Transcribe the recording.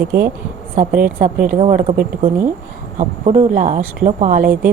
అందుకే సపరేట్ సపరేట్గా ఉడకబెట్టుకుని అప్పుడు లాస్ట్లో పాలైతే.